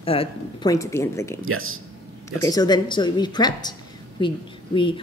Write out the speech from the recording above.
points at the end of the game. Yes. Okay, so we prepped. We